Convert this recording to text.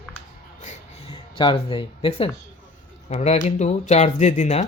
Charge দেই, দেখছেন? আমরা কিন্তু চার্জ দিয়ে দিই না।